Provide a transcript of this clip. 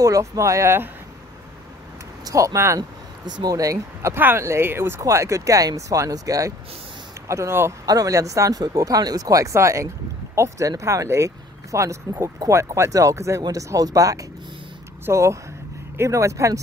Call off my top man this morning. Apparently, it was quite a good game as finals go. I don't know. I don't really understand football. Apparently, it was quite exciting. Often, apparently, the finals can quite dull because everyone just holds back. So, even though it's penalty.